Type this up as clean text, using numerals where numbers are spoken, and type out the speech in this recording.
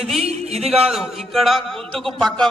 ఇది కాదు, ఇక్కడ గొంతుకు పక్క.